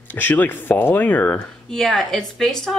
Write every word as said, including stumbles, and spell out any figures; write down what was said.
Is she like falling or? Yeah, it's based off.